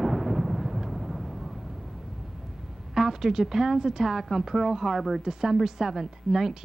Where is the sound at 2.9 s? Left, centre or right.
Centre.